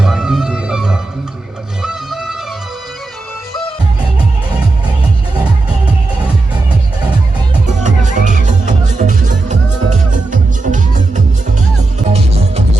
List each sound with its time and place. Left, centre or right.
0.0 s music: centre
7.9 s music: right